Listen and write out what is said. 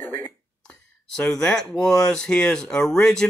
So that was his original.